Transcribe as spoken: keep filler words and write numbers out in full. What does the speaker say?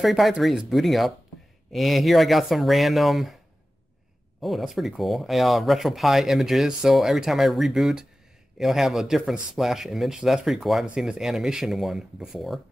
Raspberry Pi three is booting up, and here I got some random, oh, that's pretty cool, uh, RetroPie images. So every time I reboot, it'll have a different splash image. So that's pretty cool. I haven't seen this animation one before.